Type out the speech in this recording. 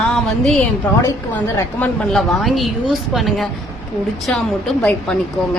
நான் வந்து என் ப்ராடக்ட் வந்து ரெக்கமெண்ட் பண்ணல, வாங்கி யூஸ் பண்ணுங்க. பிடிச்சா மட்டும் பை பண்ணிக்கோங்க.